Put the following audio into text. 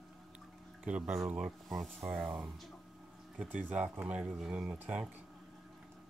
Get a better look once I get these acclimated and in the tank.